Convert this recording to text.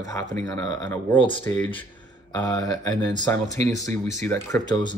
Happening on a world stage. And then simultaneously, we see that cryptos